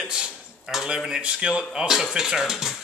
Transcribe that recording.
Our 11-inch skillet also fits our